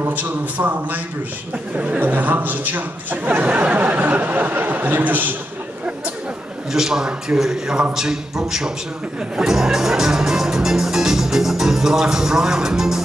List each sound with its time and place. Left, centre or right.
0.1 s a man's voice: right
6.7 s a man's voice: centre
9.4 s music: centre